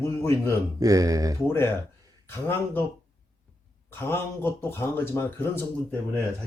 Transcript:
물고 있는 예. 돌에 강한 것도 강한 거지만 그런 성분 때문에.